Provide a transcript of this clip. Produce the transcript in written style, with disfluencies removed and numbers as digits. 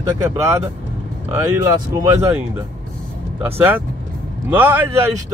Tá quebrada, aí lascou mais ainda. Tá certo? Nós já estamos.